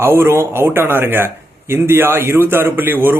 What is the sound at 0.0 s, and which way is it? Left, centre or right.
A man's voice, right.